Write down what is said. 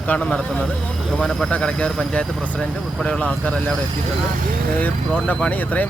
ഉദ്ഘാടനം നടത്തുന്നത്. ബഹുമാനപ്പെട്ട കടയ്ക്കാവൂർ പഞ്ചായത്ത് പ്രസിഡന്റ് ഉൾപ്പെടെയുള്ള ആൾക്കാരെല്ലാം അവിടെ എത്തിയിട്ടുണ്ട്. ഈ റോഡിന്റെ പണി എത്രയും